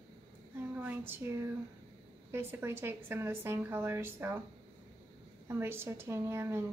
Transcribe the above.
I'm going to basically take some of the same colors, so Unbleached Titanium and